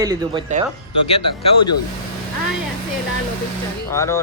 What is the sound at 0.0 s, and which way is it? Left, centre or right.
Male singing, centre.